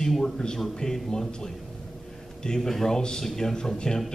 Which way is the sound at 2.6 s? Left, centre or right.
Centre.